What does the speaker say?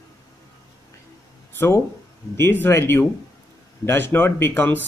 So this value does not become